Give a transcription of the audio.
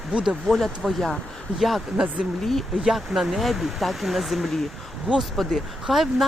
буде воля Твоя, як на землі, як на небі, так і на землі. Господи, хай в